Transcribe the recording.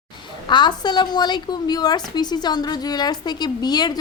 আসসালামু আলাইকুম ভিউয়ার্স, পিসি চন্দ্র জুয়েলার্স থেকে বিয়ের।